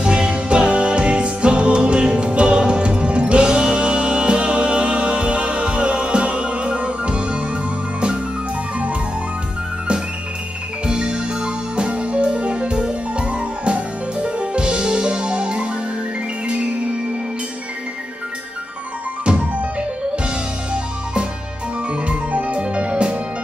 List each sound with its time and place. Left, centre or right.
0.0 s music: right
10.9 s music: right
20.7 s music: right
22.0 s music: right
22.6 s music: right